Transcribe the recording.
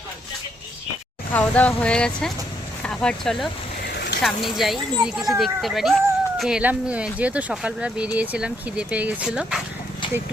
খাওয়া দাওয়া হয়ে গেছে, আবার চলো সামনে যাই, যদি কিছু দেখতে পারি। খেলাম, যেহেতু সকালবেলা বেরিয়েছিলাম খিদে পেয়ে গেছিলো, তো একটু।